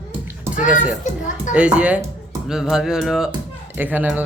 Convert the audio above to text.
ঠিক আছে। এই যে আপনার ভাবি হলো এখানে।